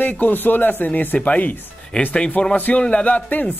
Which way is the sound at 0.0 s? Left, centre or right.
Left.